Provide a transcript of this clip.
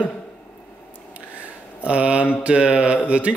And the